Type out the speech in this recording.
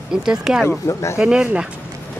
Entonces, ¿qué hago? No, nada. Tenerla.